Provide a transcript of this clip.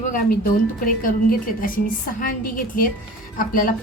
बघा, मी 2 तुकडे करून घेतलेत. अशी मी 6 अंडी घेतली आहेत. आपल्याला.